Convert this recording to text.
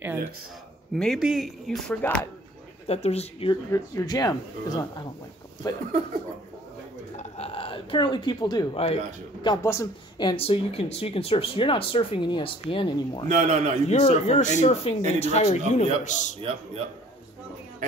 And maybe you forgot that there's your jam is on. I don't like, but apparently people do. Gotcha. God bless them. And so you can surf. So you're not surfing in ESPN anymore. No. You can surf You're surfing the entire universe. Yep.